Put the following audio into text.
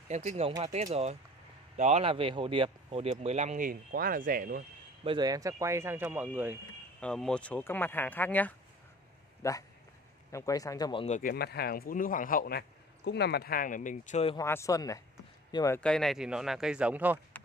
Em kích ngồng hoa Tết rồi. Đó là về hồ điệp, hồ điệp 15.000, quá là rẻ luôn. Bây giờ em sẽ quay sang cho mọi người một số các mặt hàng khác nhá. Đây, em quay sang cho mọi người cái mặt hàng Vũ Nữ Hoàng hậu này. Cũng là mặt hàng để mình chơi hoa xuân này. Nhưng mà cây này thì nó là cây giống thôi.